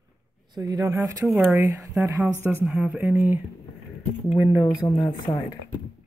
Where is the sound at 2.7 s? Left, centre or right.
Centre.